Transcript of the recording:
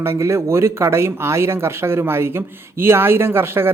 ഉണ്ടെങ്കിൽ ഒരു കടയും 1000 കർഷകരുമായിരിക്കും. ഈ 1000 കർഷകർ.